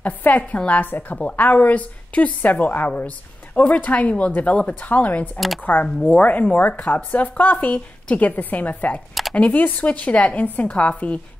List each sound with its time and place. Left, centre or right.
0.0 s a woman's voice: left